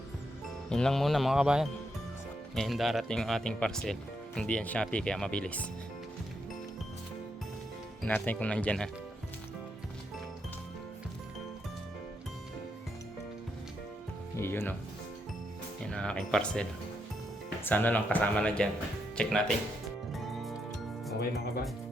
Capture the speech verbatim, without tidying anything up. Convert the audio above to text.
Yun lang muna mga kabayan. Ngayon darating ang ating parcel. Hindi yan Shopee kaya mabilis. Tingnan natin kung nandyan na. Yun o. Yan ang aking parcel. Sana lang kasama na dyan. Check natin. Okay mga kabayan.